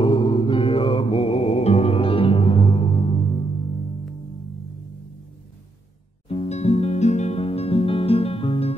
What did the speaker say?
De amor.